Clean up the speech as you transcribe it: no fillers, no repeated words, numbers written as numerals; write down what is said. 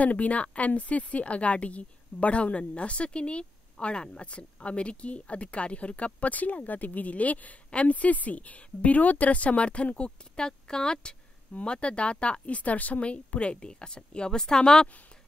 बिना एमसीसी अगाडि बढाउन नसकिने अडानमा छन्। अमेरिकी अधिकारीहरूका पछिल्ला गतिविधिले एमसीसी विरोध र समर्थनको किताकाट मतदाता स्तरसम्मै पुर्याइदिएका छन्। यो अवस्थामा।